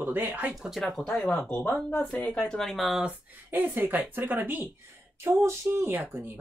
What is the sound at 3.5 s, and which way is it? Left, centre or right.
Speech, right.